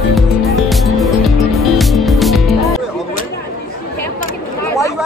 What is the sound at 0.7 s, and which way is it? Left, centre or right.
Music, centre.